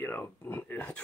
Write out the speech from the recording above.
You know,